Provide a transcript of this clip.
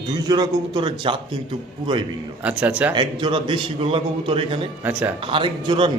দুই জোড়া কবুতরের জাত কিন্তু পুরাই ভিন্ন। আচ্ছা আচ্ছা। এক জোড়া দেশি গোল্লা কবুতর এখানে, আচ্ছা, আরেক জোড়া।